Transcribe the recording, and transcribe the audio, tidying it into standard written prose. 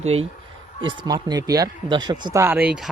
এই smart Napier. দর্শক শ্রোতা, আর এই